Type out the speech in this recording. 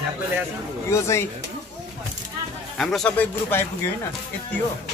यो चाहिँ हाम्रो सबै ग्रुप आइपुग्यो होइन, यति हो।